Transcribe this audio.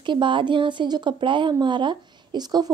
इसके बाद यहाँ से जो कपड़ा है हमारा इसको।